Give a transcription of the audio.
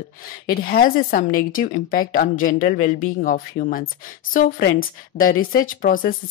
It has some negative impact on general well-being of humans. So friends, the research process